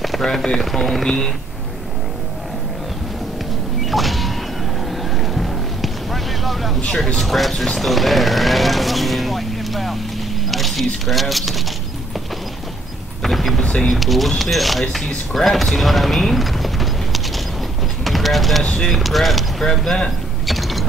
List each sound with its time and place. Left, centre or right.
0.0 s speech: centre
3.8 s power windows: centre
5.3 s vehicle: centre
7.2 s speech: centre
10.5 s single-lens reflex camera: centre
11.1 s speech: centre
13.2 s power windows: centre
13.6 s speech: centre
13.9 s speech: centre
18.0 s a sound: centre
18.6 s speech: centre
18.9 s speech: centre